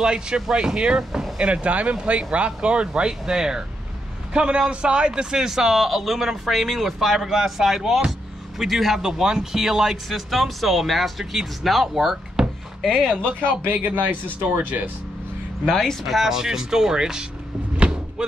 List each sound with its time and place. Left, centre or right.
0.0 s speech: right
1.4 s a man's voice: right; by 12.4 s centre
12.8 s speech: centre
13.7 s speech: right
15.6 s speech: centre
16.2 s a man's voice: centre